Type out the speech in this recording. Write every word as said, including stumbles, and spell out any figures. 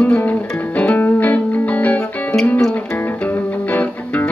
(no speech)